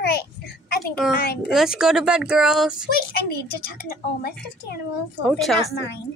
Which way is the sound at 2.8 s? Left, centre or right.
Left.